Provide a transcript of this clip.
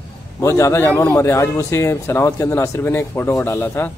बहुत ज़्यादा जानवर मर रहे हैं। आज वो से सनावद के अंदर नासिर भाई ने एक फ़ोटो डाला था।